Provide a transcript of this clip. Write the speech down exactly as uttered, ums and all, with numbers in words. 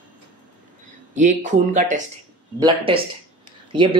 ये खून का टेस्ट है, ब्लड टेस्ट है। ये।